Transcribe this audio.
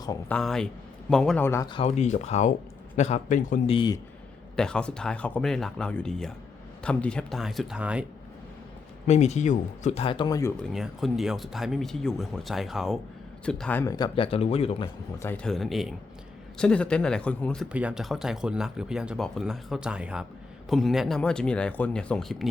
ของตาย มองว่าเรารักเขาดีกับเขานะครับ เป็นคนดี แต่เขาสุดท้ายเขาก็ไม่ได้รักเราอยู่ดีอะทำดีแทบตายสุดท้าย ไม่มีที่อยู่ สุดท้ายต้องมาอยู่อย่างเงี้ย คนเดียว สุดท้ายไม่มีที่อยู่ในหัวใจเขา สุดท้ายเหมือนกับอยากจะรู้ว่าอยู่ตรงไหนของหัวใจเธอนั่นเอง ฉันเดสเตนหลายๆคนคงรู้สึกพยายามจะเข้าใจคนรักหรือพยายามจะบอกคนรักให้เข้าใจครับ ผมถึงแนะนำว่าจะมีหลายคนเนี่ยส่งคลิปนี้